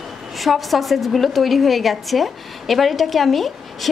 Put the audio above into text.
সব সসেজগুলো তৈরি হয়ে গেছে। এবার এটাকে আমি